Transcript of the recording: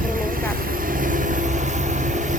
ตรงนู้นกัน